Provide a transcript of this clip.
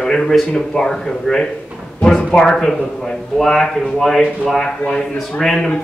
Everybody's seen a barcode, right? What does a barcode look like? Black and white, black, white, and this random